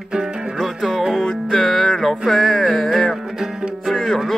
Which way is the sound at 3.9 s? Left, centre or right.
Centre.